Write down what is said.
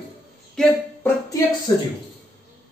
કે પ્રત્યેક સજીવ.